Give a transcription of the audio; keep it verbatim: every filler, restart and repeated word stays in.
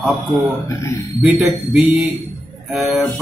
आपको BTech, be.